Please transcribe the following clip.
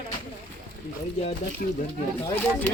उधर ज्यादा कि उधर ज्यादा?